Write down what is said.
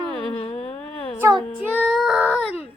สดชื่น